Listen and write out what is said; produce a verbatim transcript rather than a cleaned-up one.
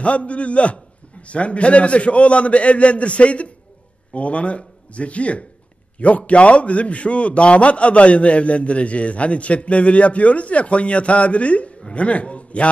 Elhamdülillah. Sen bizi nasıl... Hele bir de şu oğlanı bir evlendirseydim. Oğlanı Zeki'yi. Yok ya, bizim şu damat adayını evlendireceğiz. Hani çetnevir yapıyoruz ya, Konya tabiri. Öyle mi? Ya.